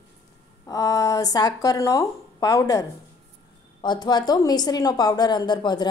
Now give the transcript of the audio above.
સાકરનો powder અથવા તો મિશ્રીનો powder અંદર પધરાવી.